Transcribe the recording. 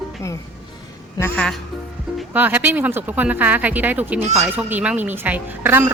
นะคะ ก็ happy มีความสุขทุกคนนะคะ ใครที่ได้ดูคลิปนี้ขอให้โชคดีมั่งมีมีชัยร่ำ